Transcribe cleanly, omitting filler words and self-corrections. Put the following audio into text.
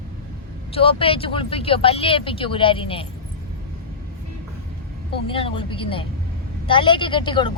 ചോപ്പ് തേച്ച് കുളിപ്പിക്കോ? പല്ല് തേപ്പിക്കോ കുരാരിനെ? അപ്പൊ എന്തിനാണ് കുളിപ്പിക്കുന്നേ? തലയൊക്കെ കെട്ടിക്കൊടുക്കോ?